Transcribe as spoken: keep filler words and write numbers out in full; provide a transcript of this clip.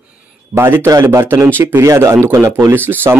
బాధితురాలి భర్త నుంచి ఫిర్యాదు అందుకున్న పోలీసులు.